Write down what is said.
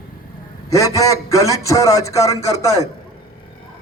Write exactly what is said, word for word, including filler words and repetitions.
हे जे गलिच्छ राजकारण करतायत.